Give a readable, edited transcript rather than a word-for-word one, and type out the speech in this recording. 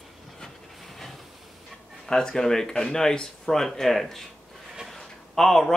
That's going to make a nice front edge. All right.